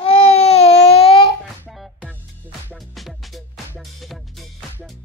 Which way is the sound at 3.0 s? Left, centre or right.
Centre.